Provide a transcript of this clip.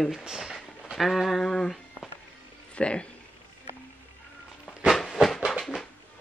There.